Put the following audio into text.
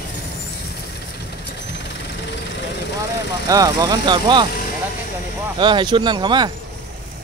เออ บอกกันจอดพอ เออ ให้ชุดนั่นเข้ามา